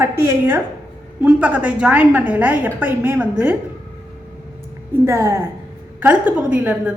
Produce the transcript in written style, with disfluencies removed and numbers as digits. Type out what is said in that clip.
பட்டியையும் முன்பக்கத்தை join பண்ணையில் எப்பயுமே வந்து இந்த கழுத்து பகுதியிலிருந்து.